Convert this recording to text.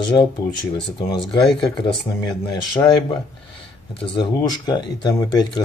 Зажал, получилось. Это у нас гайка, красномедная шайба. Это заглушка. И там опять